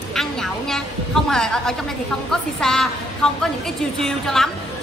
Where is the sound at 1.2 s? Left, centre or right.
Centre.